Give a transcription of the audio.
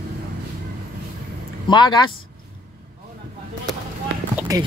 Maagas? Okay.